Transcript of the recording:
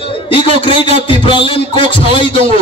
Iko Greater Tipraland kok salai tongo.